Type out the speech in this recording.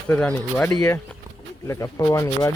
સરાની વાડીએ, એટલે કે ફવાની વાડી.